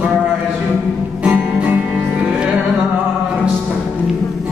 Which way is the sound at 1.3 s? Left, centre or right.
Right.